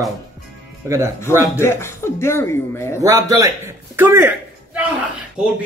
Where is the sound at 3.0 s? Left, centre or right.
Centre.